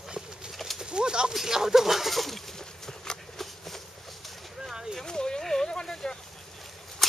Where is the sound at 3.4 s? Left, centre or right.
Centre.